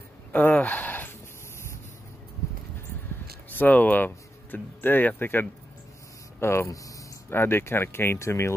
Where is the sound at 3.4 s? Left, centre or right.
Left.